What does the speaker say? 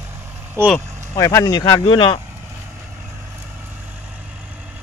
โอ้ อ้อยพันธุ์นี่คักอยู่เนาะ